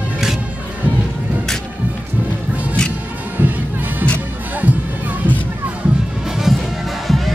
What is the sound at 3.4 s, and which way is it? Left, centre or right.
Music, right.